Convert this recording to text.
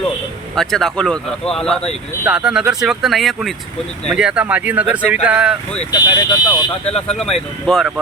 होतं. अच्छा, दाखवलं होतं. तो आला होता इकडे. तर आता नगरसेवक तर नाही आहे कुणीच? कोणीच नाही. म्हणजे आता माझी नगरसेविका. तो एकटा कार्यकर्ता होता, त्याला सगळं माहित होतं. बरं.